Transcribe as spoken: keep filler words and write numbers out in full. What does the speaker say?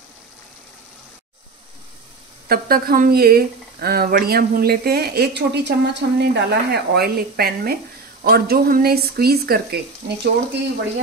तब तक हम ये वड़ियाँ भून लेते हैं। एक छोटी चम्मच हमने डाला है ऑयल एक पैन में, और जो हमने स्क्वीज करके निचोड़ के वड़ियाँ।